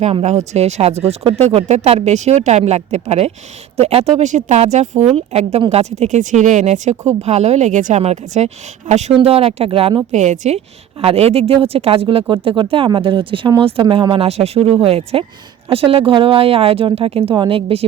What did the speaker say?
আমরা হচ্ছে সাজগোজ করতে করতে তার বেশিও টাইম লাগতে পারে। তো এত বেশি তাজা ফুল একদম গাছে থেকে ছিঁড়ে এনেছে, খুব ভালোই লেগেছে আমার কাছে, আর সুন্দর একটা গ্রানও পেয়েছি। আর এদিক দিয়ে হচ্ছে কাজগুলো করতে করতে আমাদের হচ্ছে সমস্ত মেহমান আসা শুরু হয়েছে। আসলে ঘরোয়া এই আয়োজনটা কিন্তু অনেক বেশি।